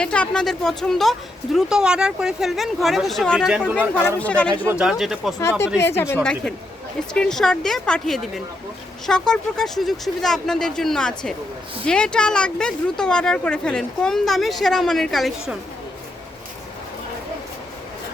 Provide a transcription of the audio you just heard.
যেটা আপনাদের পছন্দ দ্রুত অর্ডার করে ফেলবেন। ঘরে বসে অর্ডার করবেন, ঘরে বসে কালেকশন যার যেটা পছন্দ আপনারা হাতে পেয়ে যাবেন। দেখেন, স্ক্রিনশট দিয়ে পাঠিয়ে দিবেন। সকল প্রকার সুযোগ সুবিধা আপনাদের জন্য আছে। যেটা লাগবে দ্রুত অর্ডার করে ফেলেন। কম দামে সেরা মানের কালেকশন।